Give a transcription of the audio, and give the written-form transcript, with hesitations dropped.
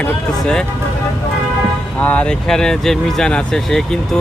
করতেছে। আর এখানে যে মিজান আছে সে কিন্তু।